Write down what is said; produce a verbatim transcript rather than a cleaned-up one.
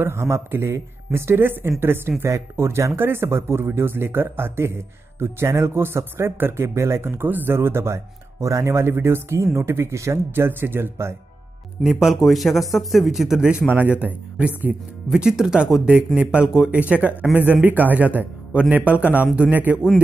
हम आपके लिए mysterious interesting fact और जानकारी से भरपूर वीडियोस लेकर आते हैं, तो चैनल को सब्सक्राइब करके बेल आइकन को जरूर दबाएं और आने वाले वीडियोस की नोटिफिकेशन जल्द से जल्द पाए। नेपाल को एशिया का सबसे विचित्र देश माना जाता है और इसकी विचित्रता को देख नेपाल को एशिया का अमेज़न भी कहा जाता है और नेपाल का नाम दुनिया के उन।